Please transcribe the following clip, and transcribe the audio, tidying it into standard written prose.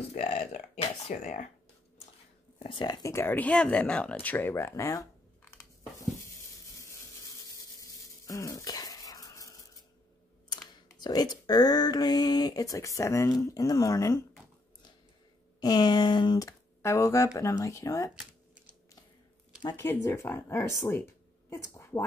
Those guys are, yes, here they are. I say, I think I already have them out in a tray right now. Okay. So it's early. It's like 7 in the morning. And I woke up and I'm like, you know what? My kids are fine, are asleep. It's quiet.